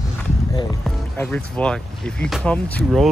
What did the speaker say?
Hey, Everett's vlog. If you come to Rose.